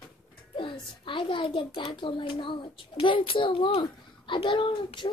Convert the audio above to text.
Because I gotta get back on my knowledge. It's been so long. I've been on a trip.